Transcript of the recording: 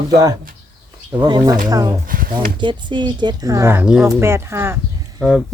จ้าแต่ว่าคนไหน 74 75 ออก85 เออ